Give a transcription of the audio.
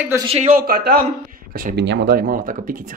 Nekdo si še joka tam. Kaj še bi njemu dali malo tako pikico.